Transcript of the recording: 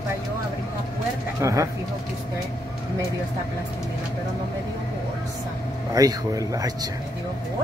Yo abrí la puerta y me fijo que usted me dio esta plastilina, pero no me dio bolsa. Ay, hijo del hacha. Me dio bolsa.